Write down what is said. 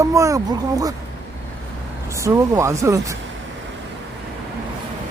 뭐, 불끄불끄. 술 먹으면 안 서는데.